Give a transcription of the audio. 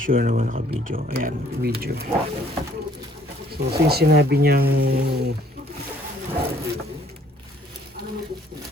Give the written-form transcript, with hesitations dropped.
Sure naman naka-video. Ayan, video. So, since sinabi niyang